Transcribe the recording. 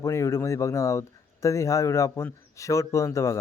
आपण या व्हिडिओमध्ये बघणार आहोत. तरी हा व्हिडिओ आपण शेवटपर्यंत बघा.